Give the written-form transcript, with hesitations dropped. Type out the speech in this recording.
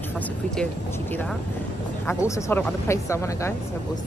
For us if we did actually do that. I've also told them other places I want to go, so we'll